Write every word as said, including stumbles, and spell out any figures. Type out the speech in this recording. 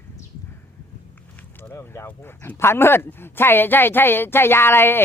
พอแล้วมันยาวพูด พันมืดใช่ใช่ใช่ใช่ยาอะไร